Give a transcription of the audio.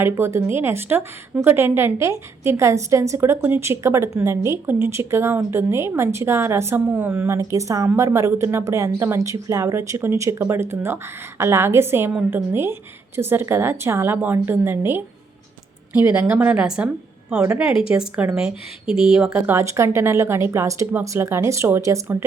మాడిపోతుంది. నెక్స్ట్ ఇంకోటి ఏంటంటే దీని కన్సిస్టెన్సీ కూడా కొంచెం చిక్కబడుతుందండి. కొంచెం చిక్కగా ఉంటుంది. మంచిగా రసము మనకి సాంబార్ మరుగుతున్నప్పుడు ఎంత మంచి ఫ్లేవర్ వచ్చి కొంచెం చిక్కబడుతుందో అలాగే సేమ్ ఉంటుంది. చూసారు కదా, చాలా బాగుంటుందండి. ఈ విధంగా మనం రసం పౌడర్ రెడీ చేసుకోవడమే. ఇది ఒక గాజు కంటైనర్లో కానీ ప్లాస్టిక్ బాక్స్లో కానీ స్టోర్ చేసుకుంటే.